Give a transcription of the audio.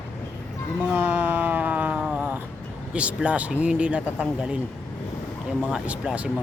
Yung mga splashing hindi natatanggalin. Yung mga splashing.